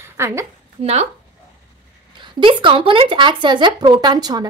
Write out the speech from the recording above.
And now this component acts as a proton channel.